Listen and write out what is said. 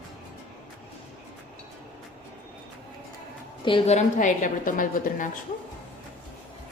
તેલ ગરમ થાય એટલે આપણે તમાલપત્ર નાખશું.